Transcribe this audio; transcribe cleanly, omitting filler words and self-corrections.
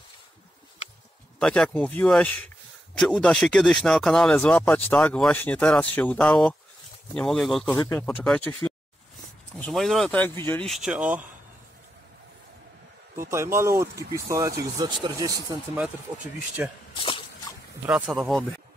Tak jak mówiłeś, czy uda się kiedyś na kanale złapać? Tak, właśnie teraz się udało. Nie mogę go tylko wypiąć, poczekajcie chwilę. Że moi drodzy, tak jak widzieliście, o, tutaj malutki pistolecik ze 40 cm oczywiście wraca do wody.